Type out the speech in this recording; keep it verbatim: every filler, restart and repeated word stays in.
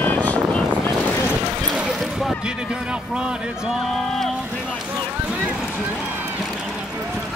Getting it done out front. It's all daylight. Coming out of that third turn.